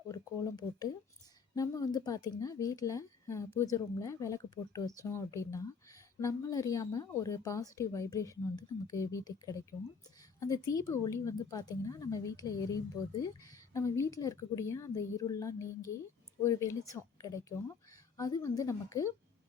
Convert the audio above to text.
ஒரு கோலம் போட்டு நம்ம வந்து பார்த்திங்கன்னா வீட்டில் பூஜை ரூமில் விளக்கு போட்டு வச்சோம் அப்படின்னா நம்மள அறியாமல் ஒரு பாசிட்டிவ் வைப்ரேஷன் வந்து நமக்கு வீட்டுக்கு கிடைக்கும். அந்த தீப ஒளி வந்து பார்த்திங்கன்னா நம்ம வீட்டில் எரியும் போது நம்ம வீட்டில் இருக்கக்கூடிய அந்த இருள்லாம் நீங்கி ஒரு வெளிச்சம் கிடைக்கும். அது வந்து நமக்கு.